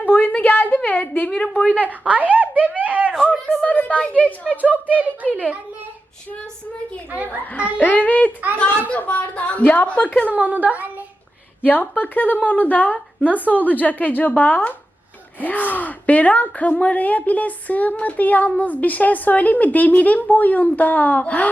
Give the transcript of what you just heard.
Boyunu geldi mi? Demir'in boyuna. Hayır Demir, ortalarından geçme, çok tehlikeli. Anne. Şurasına geliyor. Anne. Evet. Daha da bardağım. Yap bakalım onu da. Anne. Yap bakalım onu da. Nasıl olacak acaba? Beren kameraya bile sığmadı yalnız. Bir şey söyleyeyim mi? Demir'in boyunda.